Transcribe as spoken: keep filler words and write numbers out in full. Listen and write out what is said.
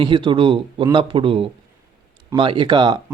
స్నేహితుడు ఉన్నప్పుడు మా ఇక.